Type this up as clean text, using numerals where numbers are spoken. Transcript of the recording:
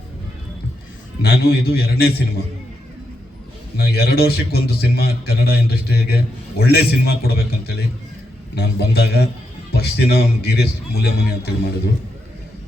ನಾನು ಇದು ಎರಡನೇ ಸಿನಿಮಾ. ನಾನು 2 ವರ್ಷಕ್ಕೊಂದು ಸಿನಿಮಾ ಕನ್ನಡ ಇಂಡಸ್ಟ್ರಿಗೆ ಒಳ್ಳೆ ಸಿನಿಮಾ ಕೊಡ್ಬೇಕಂತೇಳಿ ನಾನು ಬಂದಾಗ ಫಸ್ಟ್ ದಿನ ಒಂದು ಗಿರೀಶ್ ಮೂಲೆಮನೆ ಅಂತೇಳಿ ಮಾಡಿದ್ರು.